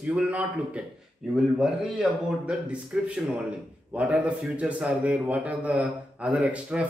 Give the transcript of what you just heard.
You will not look at. You will worry about the description only. What are the features are there? What are the other extra